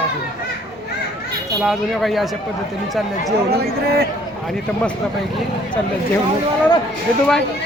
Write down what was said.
चला, अजून काही अशा पद्धतीने चाललं जेवण आणि तर मस्तपैकी चाललं जेवण. येतो बाय.